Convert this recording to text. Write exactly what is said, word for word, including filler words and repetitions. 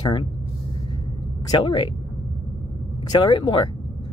Turn. Accelerate. Accelerate more.